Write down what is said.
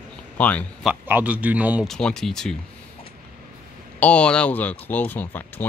Fine. I'll just do normal 22. Oh, that was a close one. Fine.